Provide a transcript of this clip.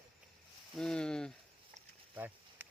ไป